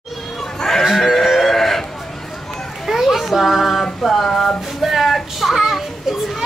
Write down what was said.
Baba Black Sheep. It's